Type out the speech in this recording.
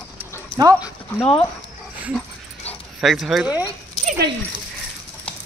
No, no. फेंक दो, फेंक दो। ये गई।